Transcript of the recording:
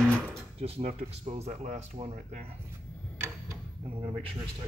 Just enough to expose that last one right there. And I'm gonna make sure it's tight.